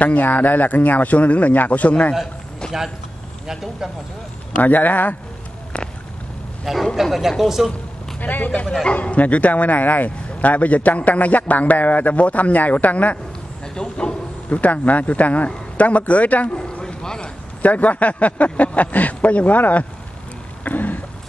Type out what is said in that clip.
Căn nhà đây là căn nhà mà Xuân đứng là nhà của Xuân này. Nhà chú Trân hồi xưa. À dạ đó hả? Nhà chú Trân là nhà cô Xuân. Nhà chú Trân bên này. Nhà chú Trân bên này đây. À, bây giờ Trân đang dắt bạn bè vô thăm nhà của Trân đó. Nhà chú Trân nè, chú Trân đó. Trân mở cửa Trân. Chơi quá. Quá nhiều quá rồi.